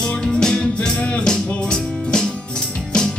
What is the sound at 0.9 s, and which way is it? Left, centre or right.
Music, left.